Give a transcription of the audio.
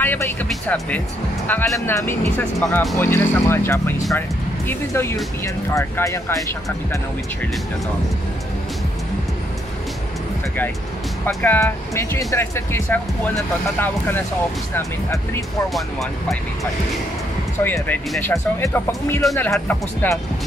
Kaya ba ikabit sa Benz? Ang alam namin, minsan baka pwede na sa mga Japanese car. Even though European car, kayang-kaya siyang kabitan ng wheelchair lift na to. So guys, pagka medyo interested kayo sa upuan na to, tatawag ka na sa office namin at 3411-5858. So yan, ready na siya. So ito, pag umilaw na lahat, tapos na.